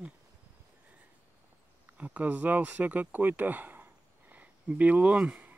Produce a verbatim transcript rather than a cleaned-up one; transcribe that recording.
Оказался какой-то билон.